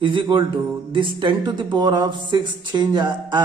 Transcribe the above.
Is equal to this 10 to the power of 6 change.